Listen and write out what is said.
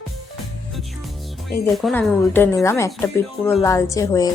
এই দেখুন, আমি উল্টে নিলাম, একটা পিঠ পুরো লালচে হয়ে।